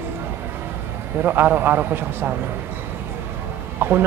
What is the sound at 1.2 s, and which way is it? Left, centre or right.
Speech, right.